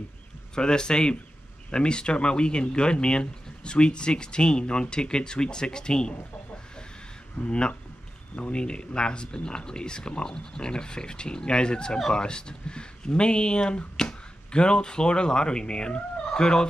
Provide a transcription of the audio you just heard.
For the save. Let me start my weekend good, man. Sweet 16 on ticket Sweet 16. No. No need it. Last but not least, come on. And a 15. Guys, it's a bust. Man. Good old Florida lottery, man. Good old